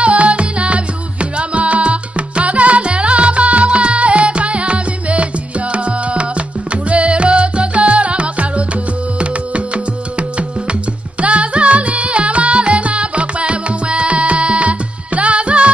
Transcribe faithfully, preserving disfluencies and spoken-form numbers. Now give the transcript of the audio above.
Oni na bi uvi rọmọ. Ọghẹnẹ rọmọ wẹn, ekaya mi me jiri ọ. Urhe ro toto rọmọ karoto. Zazani avwanre nabọ kpẹvwẹ wẹ. Zazani.